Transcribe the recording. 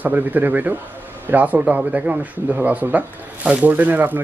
ছাপের ভিতরে হবে এটাও। এটা আসলটা হবে দেখেন অনেক সুন্দর হবে আসলটা। আর গোল্ডেনের আপনার।